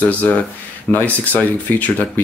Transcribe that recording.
There's a nice exciting feature that we